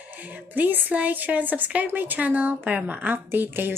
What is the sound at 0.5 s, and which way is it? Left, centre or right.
A woman's voice, right.